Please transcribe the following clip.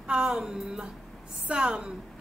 Some.